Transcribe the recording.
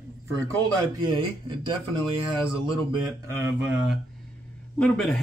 For a cold IPA, it definitely has a little bit of